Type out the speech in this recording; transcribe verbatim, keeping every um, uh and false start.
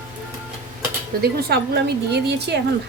তো দেখুন, সবগুলো আমি দিয়ে দিয়েছি। এখন।